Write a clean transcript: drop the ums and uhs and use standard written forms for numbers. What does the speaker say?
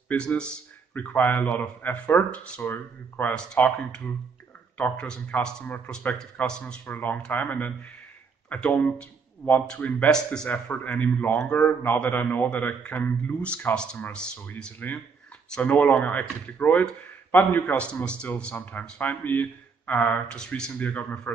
business require a lot of effort. So it requires talking to doctors and prospective customers for a long time. And then I don't want to invest this effort any longer now that I know that I can lose customers so easily. So I no longer actively grow it, but new customers still sometimes find me. Just recently I got my first